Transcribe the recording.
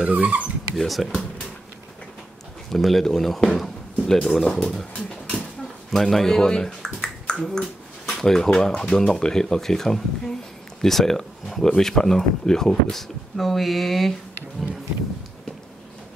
Other way, the other side. Let me let the owner hold. Let the owner hold. Nine, nine, you hold. Nine. Oh, you hold. Don't knock the head. Okay, come. Okay. This side. Which part now? You hold first. No way.